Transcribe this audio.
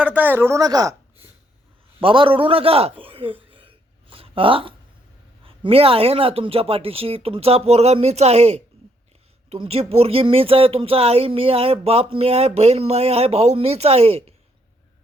रडताय? रडू नका बाबा, रडू नका. हा, मी आहे ना तुमच्या पाठीशी. तुमचा पोरगा मीच आहे, तुमची पोरगी मीच आहे, तुमचा आई मी आहे, बाप मी आहे, बहीण मी आहे, भाऊ मीच आहे.